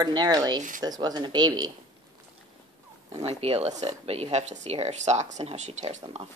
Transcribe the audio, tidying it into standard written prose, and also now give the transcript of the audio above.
Ordinarily, if this wasn't a baby, it might be illicit, but you have to see her socks and how she tears them off.